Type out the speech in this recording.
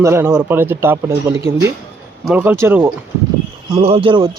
180 రూపాయలు అయితే టాప్ అనేది పలికింది. మొలకల చెరువు.